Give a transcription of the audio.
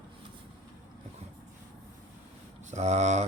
싹.